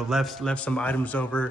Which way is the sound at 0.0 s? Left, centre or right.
Centre.